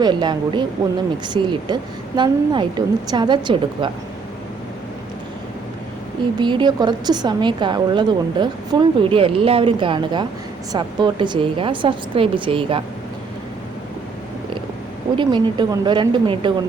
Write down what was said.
എല്ലാം കൂടി ഒന്ന് മിക്സിയിലിട്ട് നന്നായിട്ട് ഒന്ന് ചതച്ചെടുക്കുക. ഈ വീഡിയോ കുറച്ച് സമയം ഉള്ളത് കൊണ്ട് ഫുൾ വീഡിയോ എല്ലാവരും കാണുക, സപ്പോർട്ട് ചെയ്യുക, സബ്സ്ക്രൈബ് ചെയ്യുക. 1 മിനിറ്റ് കൊണ്ടോ 2 മിനിറ്റ് കൊണ്ടോ.